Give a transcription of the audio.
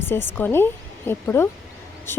వేసేసుకొని ఇప్పుడు.